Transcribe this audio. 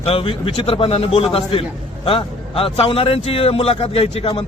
विचित्रपणाने बोलत असतील, हा? चावणाऱ्यांची मुलाखत घ्यायची का?